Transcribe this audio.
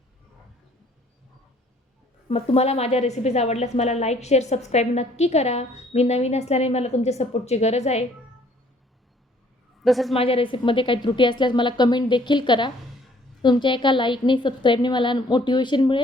मग तुम्हाला माझ्या रेसिपीज आवडल्यास मला like, share, subscribe नक्की करा. मी नवीन असल्याने मला तुमच्या सपोर्टची गरज आहे. तसंच माझ्या रेसिपीमध्ये काही त्रुटी असल्यास मला कमेंट देखील करा. तुमच्या एका लाईकने, सबस्क्राईबने मला मोटिवेशन मिळेल.